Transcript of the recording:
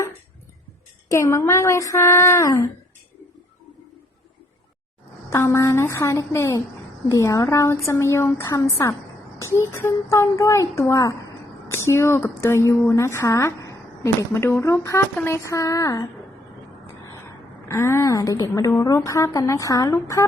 เก่งมากๆเลยค่ะ ต่อมานะคะเด็กๆ เดี๋ยวเราจะมาโยงคำศัพท์ที่ขึ้นต้นด้วยตัว Q กับตัว U นะคะ เด็กๆมาดูรูปภาพกันเลยค่ะ เด็กๆมาดูรูปภาพกันนะคะ รูปภาพ